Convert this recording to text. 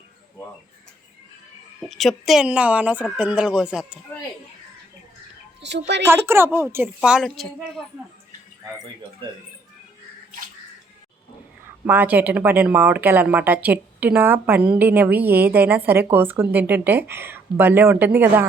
చెప్తే ఎన్నావు, అనవసరం పిందెలు కోసేస్తా. సూపర్. కడుక్కురా పో, చెట్టు పాలు వచ్చాయి. మా చెట్టున పండిన మామిడికాయలు అనమాట. చెట్టున పండినవి ఏదైనా సరే కోసుకుని తింటుంటే భలే ఉంటుంది కదా.